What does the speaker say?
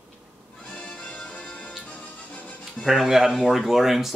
Apparently I had more Galarian